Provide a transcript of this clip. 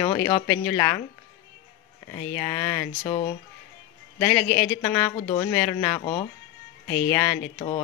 I-open nyo lang. Ayan. So, dahil nag-edit na nga ako doon, meron na ako. Ayan, ito.